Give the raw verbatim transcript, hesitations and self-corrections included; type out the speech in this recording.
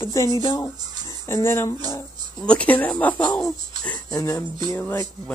But then he don't. And then I'm uh, looking at my phone and then being like,